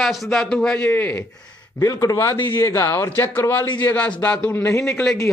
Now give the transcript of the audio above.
अष्टधातु है ये, बिल कटवा दीजिएगा और चेक करवा लीजिएगा, अष्टधातु नहीं निकलेगी।